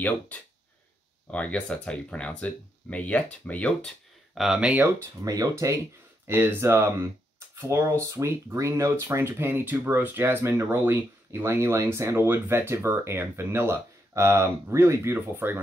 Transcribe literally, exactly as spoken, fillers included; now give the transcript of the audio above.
Mayotte. Oh, I guess that's how you pronounce it. Mayette, Mayotte, uh, Mayotte, Mayotte is um, floral, sweet, green notes, frangipani, tuberose, jasmine, neroli, ylang ylang, sandalwood, vetiver, and vanilla. Um, really beautiful fragrance.